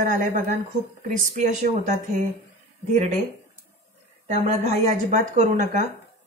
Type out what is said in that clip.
आलाय बघा, खूप क्रिस्पी असे होतात हे धिरडे, त्यामुळे घाई अजिबात करू नका.